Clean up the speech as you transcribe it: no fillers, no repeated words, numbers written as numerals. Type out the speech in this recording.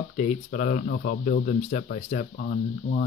Updates, but I don't know if I'll build them step by step online.